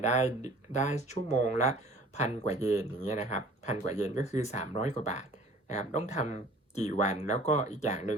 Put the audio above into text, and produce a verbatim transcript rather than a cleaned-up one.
ได้ได้ชั่วโมงละพันกว่าเยนอย่างเงี้ยนะครับพันกว่าเยนก็คือ สามร้อย กว่าบาทนะครับต้องทำกี่วันแล้วก็อีกอย่างหนึ่ง